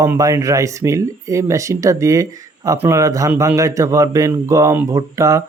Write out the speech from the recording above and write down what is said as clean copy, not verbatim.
Combined rice mill. এই মেশিনটা দিয়ে আপনারা ধান ভাঙ্গাইতে পারবেন, গম, ভুট্টা।